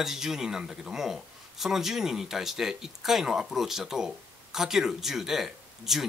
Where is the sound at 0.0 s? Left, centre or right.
Centre.